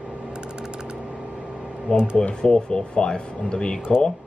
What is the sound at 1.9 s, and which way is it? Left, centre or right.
Speech, right.